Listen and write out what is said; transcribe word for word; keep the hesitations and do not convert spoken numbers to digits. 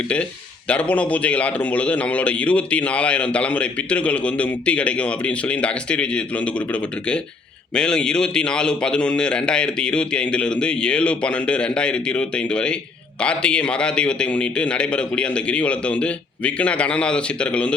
தர்ப்பண பூஜைகள் ஆற்றும் பொழுது நம்மளோட இருபத்தி நாலாயிரம் தலைமுறை பித்ருக்களுக்கு வந்து முக்தி கிடைக்கும் அப்படின்னு சொல்லி இந்த அகஸ்தியர் விஜயத்தில் வந்து குறிப்பிடப்பட்டிருக்கு. மேலும் இருபத்தி நாலு பதினொன்று ரெண்டாயிரத்தி இருபத்தி ஐந்திலிருந்து ஏழு பன்னெண்டு ரெண்டாயிரத்தி இருபத்தைந்து வரை கார்த்திகை மகா தெய்வத்தை முன்னிட்டு நடைபெறக்கூடிய அந்த கிரிவலத்தை வந்து விக்ன கணநாத சித்தர்கள் வந்து.